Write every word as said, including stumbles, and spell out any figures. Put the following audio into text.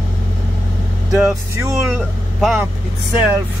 The fuel pump itself.